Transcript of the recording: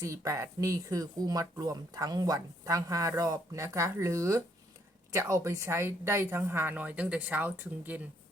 48 นี่คือคู่มัดรวมทั้งวันทั้ง 5 รอบนะคะ หรือ จะเอาไปใช้ได้ทั้งฮานอยตั้งแต่เช้าถึงเย็น